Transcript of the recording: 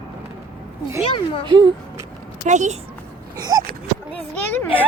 İzliyor musun? Hayır. İzleyelim mi?